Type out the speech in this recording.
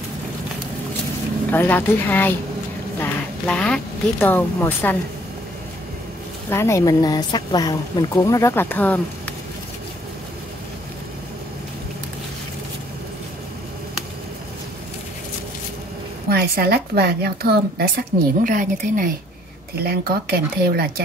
Loại rau thứ hai là lá tía tô màu xanh. Lá này mình sắc vào, mình cuốn nó rất là thơm. Ngoài xà lách và rau thơm đã sắc nhuyễn ra như thế này thì Lan có kèm theo là trái.